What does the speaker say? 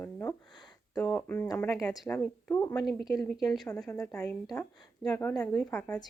জন্য। তো আমরা গেছিলাম একটু মানে বিকেল বিকেল সন্ধ্যা সন্ধ্যা টাইমটা, যার কারণে একদমই ফাঁকা।